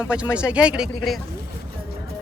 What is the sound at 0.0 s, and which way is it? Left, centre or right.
Speech, centre.